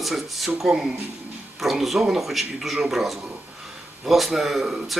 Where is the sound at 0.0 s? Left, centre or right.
Centre.